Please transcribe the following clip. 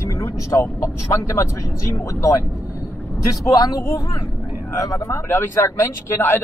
Minuten Stau. Schwankt immer zwischen 7 und 9. Dispo angerufen. Warte mal. Und da habe ich gesagt, Mensch, keine alte.